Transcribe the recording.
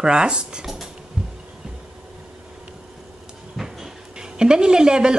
Crust. And then, ile-level